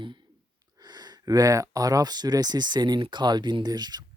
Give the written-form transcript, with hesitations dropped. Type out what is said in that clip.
Ve Araf suresi senin kalbindir.